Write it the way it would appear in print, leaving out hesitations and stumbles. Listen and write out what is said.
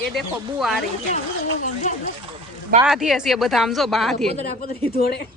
એ દેખો, બુ આ રહી છે. બાધીએ છે બધા, આમ જો બાધીએ. પદરા પદરી ધોળે.